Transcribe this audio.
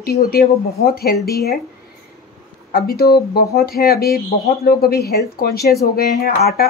होती है वो बहुत हेल्दी है। अभी तो बहुत है, अभी बहुत लोग अभी हेल्थ कॉन्शियस हो गए हैं। आटा।